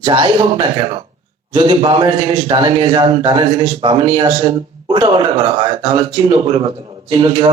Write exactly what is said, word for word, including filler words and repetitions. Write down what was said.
যাই হোক না কেন, যদি বামের জিনিস ডানে নিয়ে যান, ডানের জিনিস বামে নিয়ে আসেন, উল্টাপাল্টা করা হয়, তাহলে চিহ্ন পরিবর্তন হবে। চিহ্ন কি হবে?